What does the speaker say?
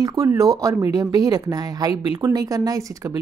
बिल्कुल लो और मीडियम पे ही रखना है, हाई बिल्कुल नहीं करना है। इस चीज़ का।